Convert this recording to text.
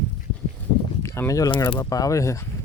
સામે જો લંગડા બાપા આવે છે.